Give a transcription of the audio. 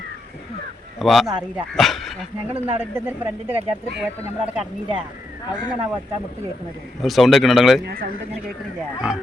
അപ്പോൾ അറിയില്ല. ഞങ്ങൾ ഇന്ന് അവിടെ എന്റെ ഫ്രണ്ടിന്റെ കല്യാണത്തിന് പോയപ്പോൾ നമ്മളവിടെ കടന്നില്ല. അവിടെ നിന്നാണ് ആ ഒച്ച മുട്ട് കേൾക്കുന്നത്. ഒരു സൗണ്ട് കേൾക്കുന്നുണ്ടോ നിങ്ങൾ? ഞാൻ സൗണ്ട് ഇങ്ങനെ കേൾക്കണില്ല.